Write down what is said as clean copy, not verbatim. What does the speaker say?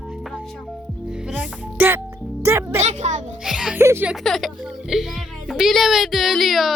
Bırakacağım. Bırak. Dep. Dep. Bırak abi. Şaka. Bilemedi, ölüyor.